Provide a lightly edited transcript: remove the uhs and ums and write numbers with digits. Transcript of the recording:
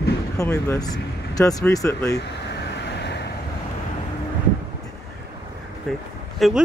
Told me this just recently. It was.